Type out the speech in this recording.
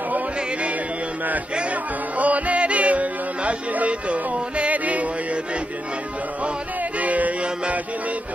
Oh lady, You mashing it oh lady, You mashing it oh lady, You taking me so. Oh lady. You mashing it.